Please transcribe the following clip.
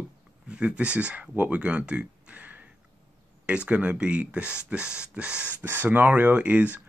This is what we're going to do. It's going to be this. The scenario is